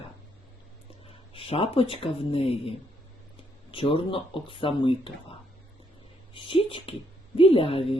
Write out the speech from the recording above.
Шапочка в неї чорно-оксамитова. Щічки біляві.